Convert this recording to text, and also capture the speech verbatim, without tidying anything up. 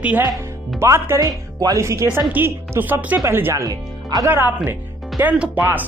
है। बात करें क्वालिफिकेशन की तो सबसे पहले जान लें, अगर आपने टेंथ पास।